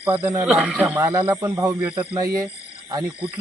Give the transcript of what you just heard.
उत्पादनाला, आमच्या मालाला पण भाव भेटत नाहीये आणि कुठलं.